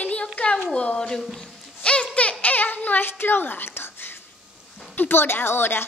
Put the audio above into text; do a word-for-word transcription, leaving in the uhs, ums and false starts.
Kaworu. Este es nuestro gato. Por ahora.